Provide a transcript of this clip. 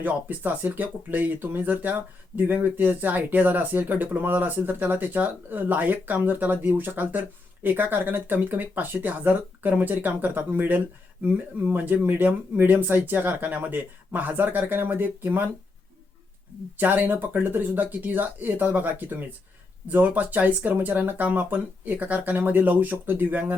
म्हणजे ऑफिसचा असेल किंवा कुठलंही, तुम्ही जर त्या दिव्यांग व्यक्तीचा ITI झाला असेल किंवा डिप्लोमा झाला असेल तर त्याला त्याच्या लायक काम जर त्याला देऊ शकाल तर एका कारखान्यात कमीत कमी 500 ते 1000 कर्मचारी काम करतात. म्हणजे मीडियम साईजच्या कारखान्यामध्ये. मग 1000 कारखान्यामध्ये किमान 4 येणं पकडलं तरी सुद्धा किती येतात बघा की तुम्हीच. जवळपास 40 कर्मचाऱ्यांना काम आपण एका कारखान्यामध्ये लावू शकतो दिव्यांग.